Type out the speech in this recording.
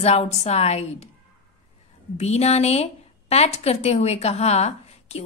Outside. बीना ने PAT करते हुए कहा कि।